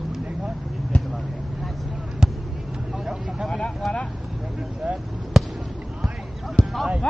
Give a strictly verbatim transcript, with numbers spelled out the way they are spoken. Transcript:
Qua đó, qua đó.